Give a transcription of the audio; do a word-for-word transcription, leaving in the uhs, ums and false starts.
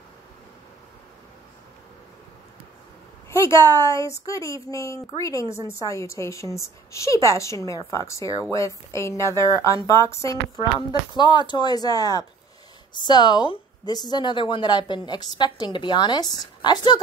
Hey guys, good evening, greetings and salutations. Shebastian Marefox here with another unboxing from the Claw Toys app. So, this is another one that I've been expecting, to be honest. I've still